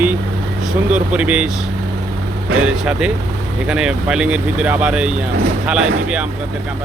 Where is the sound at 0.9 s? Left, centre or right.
Centre.